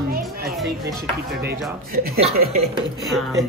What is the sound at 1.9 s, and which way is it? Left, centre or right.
Speech, right.